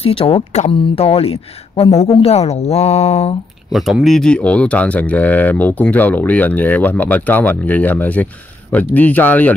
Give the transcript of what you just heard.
司做咗咁多年，喂，武功都有勞啊！喂，咁呢啲我都贊成嘅，武功都有勞呢樣嘢。喂，默默耕耘嘅嘢係咪先？喂，呢家呢個。